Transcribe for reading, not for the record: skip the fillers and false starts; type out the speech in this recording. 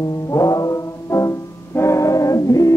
What can he